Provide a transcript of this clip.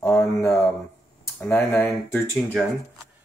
On a 99 13 gen.